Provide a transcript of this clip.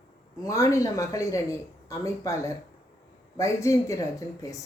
மாநில மகளிரணி அமைப்பாளர் வைஜெயந்திராஜன் பேசுகிறேன்.